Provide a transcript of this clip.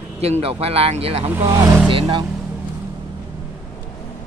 Chân đồ khoai lang vậy là không có đồ xịn đâu.